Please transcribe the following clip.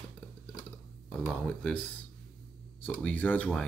along with this. So these are dry.